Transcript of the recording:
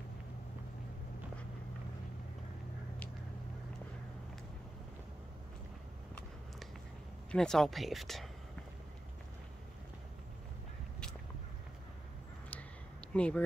And it's all paved. Neighbor